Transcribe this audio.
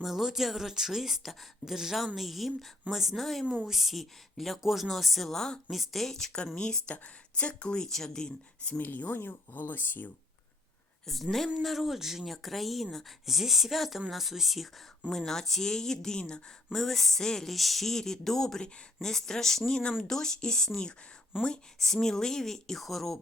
Мелодія врочиста, державний гімн ми знаємо усі. Для кожного села, містечка, міста це клич один з мільйонів голосів. З днем народження, країна, зі святом нас усіх, ми нація єдина, ми веселі, щирі, добрі, не страшні нам дощ і сніг, ми сміливі і хоробрі.